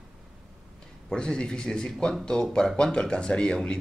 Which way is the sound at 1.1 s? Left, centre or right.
Centre.